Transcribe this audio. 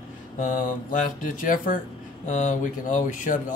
Last ditch effort, we can always shut it